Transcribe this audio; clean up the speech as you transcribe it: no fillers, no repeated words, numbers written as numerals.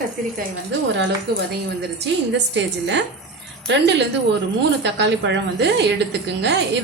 கத்திரிக்காய் வந்து ஓரளவுக்கு வதங்கி வந்துருச்சு. இந்த ஸ்டேஜில் 2லேருந்து ஒரு 3 தக்காளி பழம் வந்து எடுத்துக்குங்க.